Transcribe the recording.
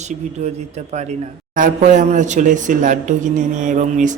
Video দিতে পারি না। তারপরে আমরা চলে এসেছি লাড্ডু কিনে নিয়ে এবং মিষ্টি।